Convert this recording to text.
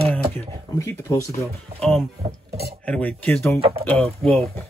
Okay, I'm gonna keep the poster though. Anyway, kids don't, well,